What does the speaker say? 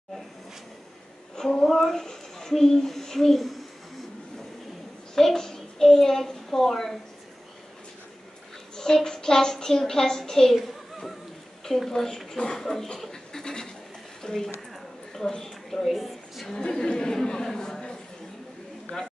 4, 3, 3. 6 and 4. 6 plus 2 plus 2. 2 plus 2 plus 3 plus 3.